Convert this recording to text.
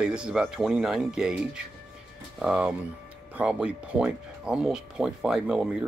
This is about 29 gauge, probably almost 0.5 millimeter.